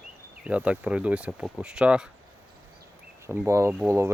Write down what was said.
Я так пройдуся по кущах, щоб було.